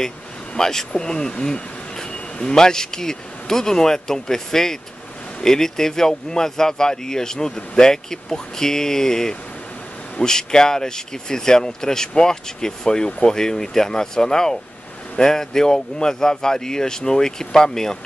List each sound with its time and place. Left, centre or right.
0.6 s speech: centre